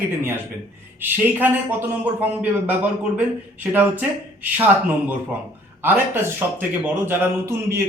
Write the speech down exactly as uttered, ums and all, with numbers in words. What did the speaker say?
কেটে নিয়ে আসবেন। সেইখানে কত নম্বর ফর্ম ব্যবহার করবেন? সেটা হচ্ছে সাত নম্বর ফর্ম। আরেকটা সব থেকে বড়, যারা নতুন বিয়ে।